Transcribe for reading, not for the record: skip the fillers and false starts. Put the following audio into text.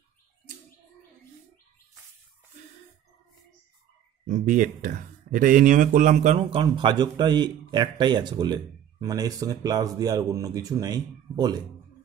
বিয়েরটা এটা এই নিয়মে করলাম কারণ ভাজকটা এই একটাই আছে বলে, মানে এর সঙ্গে প্লাস দিয়ে আর অন্য কিছু নেই বলে।